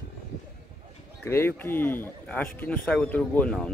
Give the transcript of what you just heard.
Creio que, acho que não sai outro gol não.